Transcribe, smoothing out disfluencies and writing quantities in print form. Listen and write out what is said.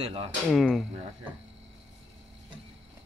对了，没啥事。